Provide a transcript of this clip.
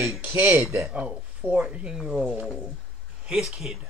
A kid. Oh, 14-year-old. His kid.